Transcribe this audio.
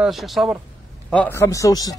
الشيخ صابر؟ ها 65.